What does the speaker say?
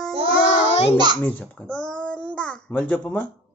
మీరు చెప్పకండి, మళ్ళీ చెప్పమ్మా.